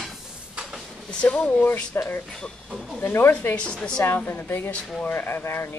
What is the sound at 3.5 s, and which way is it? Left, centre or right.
Speech, left.